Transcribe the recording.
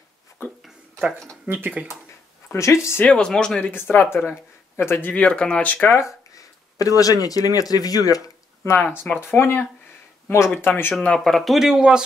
Так, не пикай. Включить все возможные регистраторы. Это DVR на очках, приложение Telemetry Viewer на смартфоне. Может быть, там еще на аппаратуре у вас.